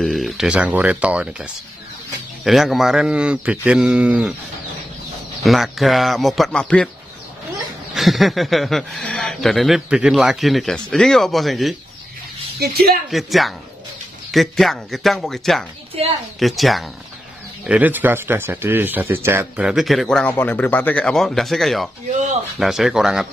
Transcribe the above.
Desa Nggoreto ini, guys. Ini yang kemarin bikin naga mobat mabit. Dan ini bikin lagi nih, guys. Ini apa sih iki? Kijang. Kijang. Kidang, kidang apa kijang? Kijang. Kijang. Ini juga sudah jadi, sudah dicat. Berarti kira kurang apa nih? Mripate kayak apa? Ndase kayak ya? Yo. Ndase kurang.